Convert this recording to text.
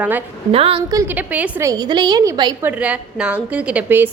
நான் அங்கிள் கிட்ட பேசுகிறேன், இதுல ஏன் நீ பயப்படுற? நான் அங்கிள் கிட்ட பேச.